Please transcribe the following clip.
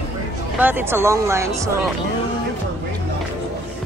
But it's a long line, so.